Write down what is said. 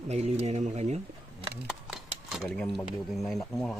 May linya naman kanyo. Magaling ang magluto yung nainak mo.